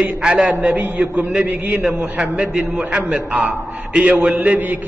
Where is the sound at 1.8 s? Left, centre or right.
Centre.